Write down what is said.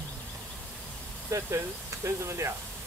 在等什么鸟？